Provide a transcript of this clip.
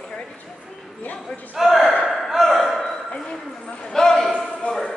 Heritage with me? Yeah. Or just Over! Over! I didn't even remember that. Moby! Over.